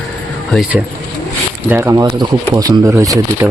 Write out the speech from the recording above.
হয়েছে। যাক, আমার কাছে তো খুব পছন্দ হয়েছে দুটো।